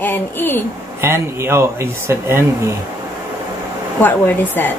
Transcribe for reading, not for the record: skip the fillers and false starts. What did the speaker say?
N-E. N-E. Oh, you said N-E. What word is that?